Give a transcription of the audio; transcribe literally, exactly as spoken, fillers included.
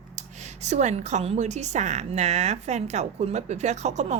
ส่วนของมือที่ สาม นะ แฟนเก่าคุณเมื่อเปรียบเทียบเขาก็มอง